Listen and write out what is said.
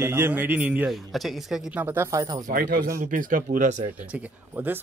ये made in India है। अच्छा, इसका कितना बताया? 5000 रुपीज का पूरा सेट है। ठीक है। और दिस?